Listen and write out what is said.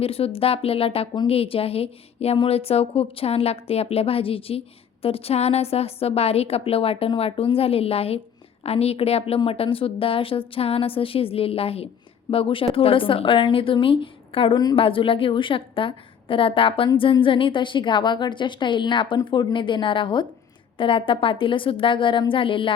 सुद्धा आपल्याला टाकून घ्यायची आहे, यामुळे चव खूप छान लागते आपल्या भाजीची. तर छान असं असं बारीक आपलं वाटण वाटून झालेलं आहे आणि इकडे आपलं मटणसुद्धा असं छान असं शिजलेलं आहे, बघू शकता. थोडंसं अळणी तुम्ही काढून बाजूला घेऊ शकता. तर आता आपण झणझणीत अशी गावाकडच्या स्टाईलनं आपण फोडणी देणार आहोत. तर आता पातेलंसुद्धा गरम झालेलं.